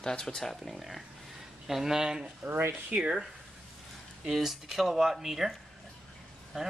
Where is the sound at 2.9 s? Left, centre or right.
Right.